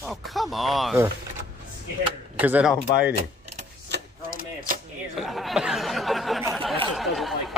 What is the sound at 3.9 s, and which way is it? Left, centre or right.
Typewriter, right.